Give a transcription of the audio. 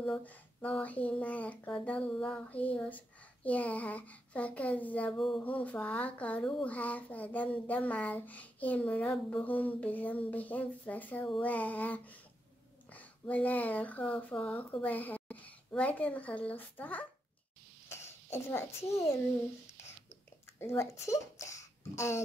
الله ناقة الله وسقياها فكذبوه فعقروها فدمدم عليهم ربهم بذنبهم فسواها ولا يخاف عقباها. دلوقتي أنا خلصتها. دلوقتي.